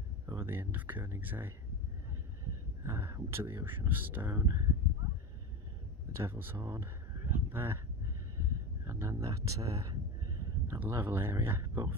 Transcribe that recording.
Over the end of Königssee, up to the Ocean of Stone, the Devil's Horn, there, and then that level area, both